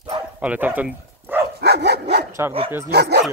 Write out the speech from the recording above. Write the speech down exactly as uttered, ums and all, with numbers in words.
Ale tamten czarny pies nie jest.